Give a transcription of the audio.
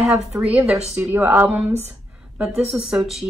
I have 3 of their studio albums, but this was so cheap.